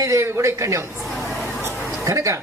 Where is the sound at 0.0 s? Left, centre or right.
Right.